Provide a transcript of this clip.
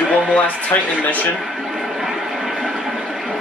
One last Titan mission.